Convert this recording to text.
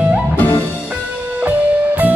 (no speech)